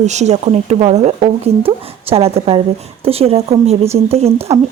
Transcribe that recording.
ঐশী যখন একটু বড় হবে ও কিন্তু চালাতে পারবে। তো সেরকম ভেবেচিন্তে কিন্তু আমি।